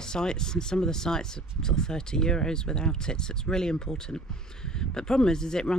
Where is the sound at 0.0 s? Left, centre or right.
Centre.